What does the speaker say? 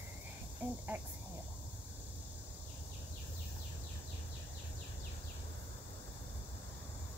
And exhale.